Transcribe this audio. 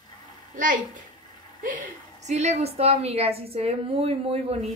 Like. Sí le gustó, amigas, y se ve muy, muy bonito.